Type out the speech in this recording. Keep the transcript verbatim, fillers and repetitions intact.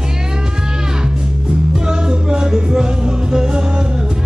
Brother, brother, brother.